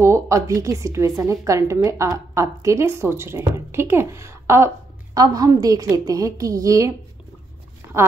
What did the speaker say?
वो अभी की सिचुएशन है, करंट में आपके लिए सोच रहे हैं, ठीक है। अब हम देख लेते हैं कि ये।